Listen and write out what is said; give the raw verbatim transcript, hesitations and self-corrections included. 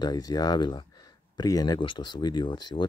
Izjavila prije nego što su vidioci.